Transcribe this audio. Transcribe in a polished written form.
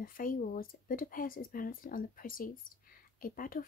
The Three Wars, Budapest is balancing on the precipice. A battle.